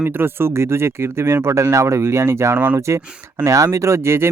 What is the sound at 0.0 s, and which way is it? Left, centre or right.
Speech, right.